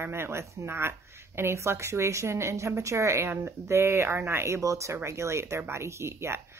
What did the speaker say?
With not any fluctuation in temperature, and they are not able to regulate their body heat yet.